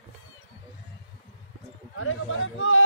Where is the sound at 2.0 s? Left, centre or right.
Left.